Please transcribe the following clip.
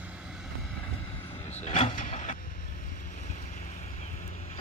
You see.